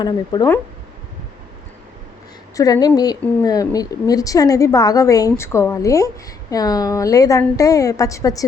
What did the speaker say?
మనం ఇప్పుడు చూడండి, మిర్చి అనేది బాగా వేయించుకోవాలి, లేదంటే పచ్చి పచ్చి.